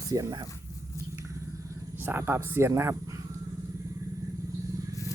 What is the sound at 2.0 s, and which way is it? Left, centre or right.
Speech, right.